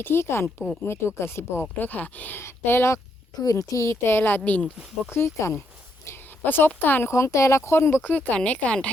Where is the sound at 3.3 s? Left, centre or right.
Left.